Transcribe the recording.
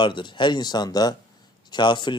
Vardır. Her insanda kafirler.